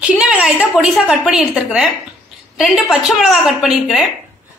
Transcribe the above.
சின்ன வெங்காயத்தை பொடிசா கட் பண்ணி எடுத்துருக்கிறேன். 2 பச்சை மிளகா கட் பண்ணியிருக்கிறேன்.